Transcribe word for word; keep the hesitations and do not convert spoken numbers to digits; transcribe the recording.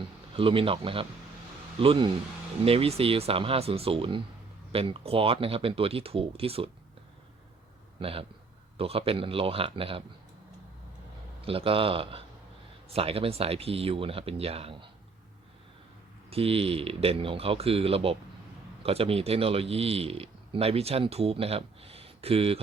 Luminox นะครับ รุ่น Navy Seal สามห้าศูนย์ศูนย์ เป็นควอตนะครับ เป็นตัวที่ถูกที่สุดนะครับ ตัวเขาเป็นโลหะนะครับ แล้วก็สายก็เป็นสาย PU นะครับ เป็นยาง ที่เด่นของเขาคือระบบก็จะมีเทคโนโลยี Night Vision Tube นะครับ คือ